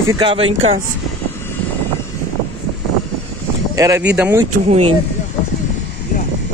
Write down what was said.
Ficava em casa. Era vida muito ruim.